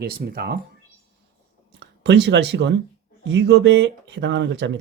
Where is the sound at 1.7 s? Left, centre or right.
Right.